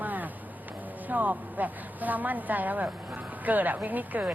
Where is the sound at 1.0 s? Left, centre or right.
Right.